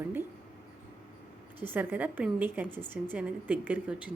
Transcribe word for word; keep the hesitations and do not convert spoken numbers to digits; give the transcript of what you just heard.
చూసారు కదా, పిండి కన్సిస్టెన్సీ అనేది దగ్గరికి వచ్చింది.